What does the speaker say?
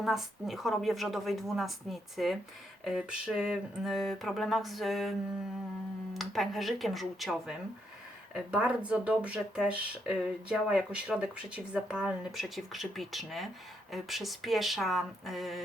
Chorobie wrzodowej dwunastnicy, przy problemach z pęcherzykiem żółciowym. Bardzo dobrze też działa jako środek przeciwzapalny, przeciwgrzybiczny, przyspiesza